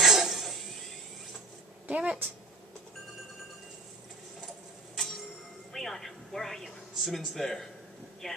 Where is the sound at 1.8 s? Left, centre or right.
Right.